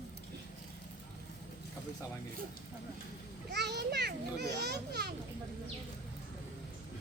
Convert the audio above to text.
கபிள்ஸாக வாங்கியிருக்கேன்.